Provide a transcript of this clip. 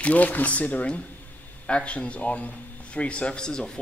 You're considering actions on three surfaces or four.